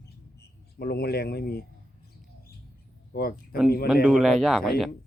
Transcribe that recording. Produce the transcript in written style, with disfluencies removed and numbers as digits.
มาลงแมลงไม่มี เพราะว่าถ้ามีแมลง มันดูแลยากไหมเนี่ย